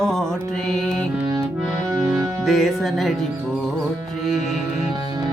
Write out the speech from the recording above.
போற்றி, தேசனடி போற்றி.